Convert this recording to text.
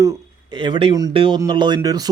എവിടെയുണ്ട് എന്നുള്ളതിന്റെ ഒരു.